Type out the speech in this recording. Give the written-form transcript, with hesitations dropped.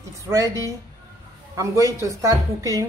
It's ready. I'm going to start cooking.